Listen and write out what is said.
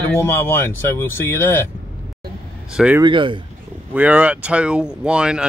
The Walmart wine, so we'll see you there. So here we go. We are at Total Wine.